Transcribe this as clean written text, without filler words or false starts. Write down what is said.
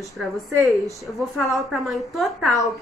Pra vocês, eu vou falar o tamanho total.